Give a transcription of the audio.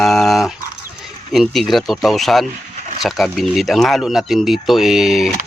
Integra 2000 at saka Bindid. Ang halo natin dito eh.